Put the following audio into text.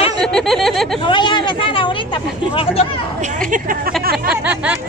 No vayas a besar ahorita, porque.